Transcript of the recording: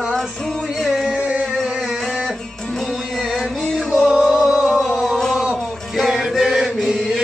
Šuje, mu je milo, kede mi.